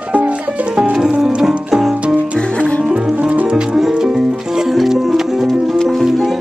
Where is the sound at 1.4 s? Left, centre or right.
Centre.